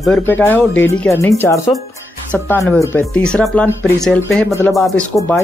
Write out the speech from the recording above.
रुपये का है और डेली की अर्निंग 497 रुपये। तीसरा प्लान प्रीसेल पे है, मतलब आप इसको बाय